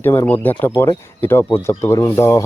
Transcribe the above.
আইটেমের মধ্যে একটা পড়ে, এটাও পর্যাপ্ত পরিমাণ দেওয়া।